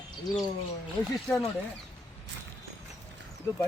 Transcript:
ಇದು ವೈಶಿಷ್ಟ್ಯ ನೋಡಿ. ಇದು.